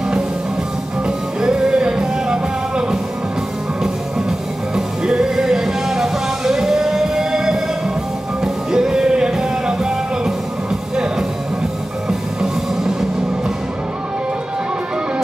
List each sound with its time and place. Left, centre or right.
1.0 s music: centre
4.7 s music: centre
12.1 s music: centre